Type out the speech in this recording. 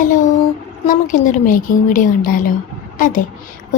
Hello, നമുക്കിന്നൊരു making video കണ്ടാലോ? അതെ,